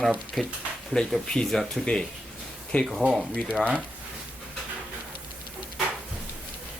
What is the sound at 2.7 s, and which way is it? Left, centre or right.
Speech, left.